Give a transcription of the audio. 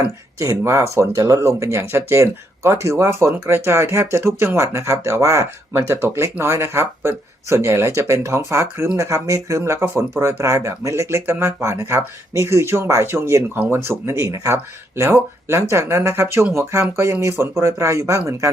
จะเห็นว่าฝนจะลดลงเป็นอย่างชัดเจน ก็ถือว่าฝนกระจายแทบจะทุกจังหวัดนะครับ แต่ว่ามันจะตกเล็กน้อยนะครับ ส่วนใหญ่แล้วจะเป็นท้องฟ้าครึ้มนะครับเมฆครึ้มแล้วก็ฝนโปรยปลายแบบเม็ดเล็ก ๆ กันมากกว่านะครับ นี่คือช่วงบ่ายช่วงเย็นของวันศุกร์นั่นเองนะครับ แล้วหลังจากนั้นนะครับช่วงหัวค่ำก็ยังมีฝนโปรยปลายอยู่บ้างเหมือนกัน